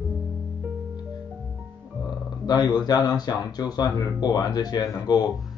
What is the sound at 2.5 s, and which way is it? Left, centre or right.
Speech, left.